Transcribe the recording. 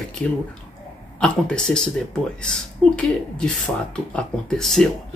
Aquilo acontecesse depois, o que de fato aconteceu.